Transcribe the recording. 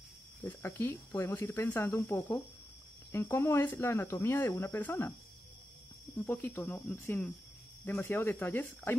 Entonces aquí podemos ir pensando un poco en cómo es la anatomía de una persona. Un poquito, ¿no? Sin demasiados detalles. Hay